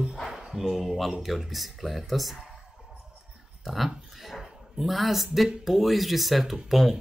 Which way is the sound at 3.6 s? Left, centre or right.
Centre.